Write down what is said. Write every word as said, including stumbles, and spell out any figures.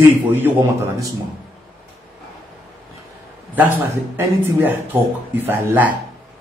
For you one matter this woman. That's why I say anything where I talk, if I lie.